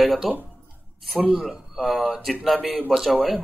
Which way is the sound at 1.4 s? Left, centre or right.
Centre.